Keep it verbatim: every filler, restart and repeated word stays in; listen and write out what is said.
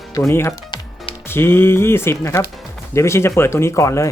ตัวนี้ครับ ที ยี่สิบ นะครับ เดี๋ยวพี่ชินจะเปิดตัวนี้ก่อนเลย